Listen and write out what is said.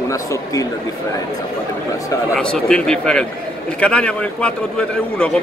Una sottile differenza, fatemi passare. Una sottile differenza. Il Catania con il 4-2-3-1 con